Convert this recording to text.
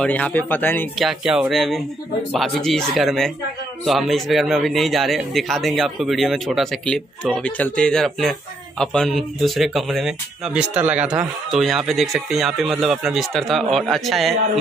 और यहाँ पे पता नहीं क्या क्या हो रहा है अभी भाभी जी इस घर में, तो हम इस घर में अभी नहीं जा रहे, दिखा देंगे आपको वीडियो में छोटा सा क्लिप। तो अभी चलते हैं इधर अपने अपन दूसरे कमरे में। अपना बिस्तर लगा था, तो यहाँ पे देख सकते हैं, यहाँ पे मतलब अपना बिस्तर था और अच्छा है।